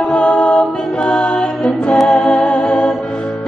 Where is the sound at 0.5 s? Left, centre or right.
Centre.